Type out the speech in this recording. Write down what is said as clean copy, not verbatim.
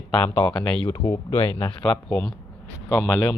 ตามต่อกันใน YouTube ด้วยนะครับผม ก็มาเริ่ม